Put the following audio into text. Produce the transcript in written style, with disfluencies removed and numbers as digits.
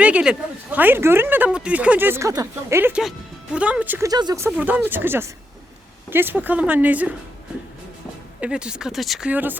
Gelin. Hayır, görünmeden ilk önce üst kata. Elif gel. Buradan mı çıkacağız yoksa buradan mı çıkacağız? Geç bakalım anneciğim. Evet, üst kata çıkıyoruz.